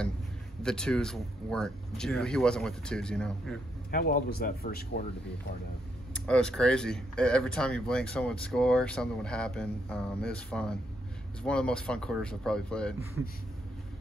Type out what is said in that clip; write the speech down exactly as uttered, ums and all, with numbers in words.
The twos weren't. Yeah. He wasn't with the twos, you know. Yeah. How wild was that first quarter to be a part of? Oh, it was crazy. Every time you blink, someone would score, something would happen. Um, it was fun. It was one of the most fun quarters I've probably played.